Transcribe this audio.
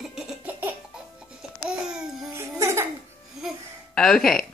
Okay.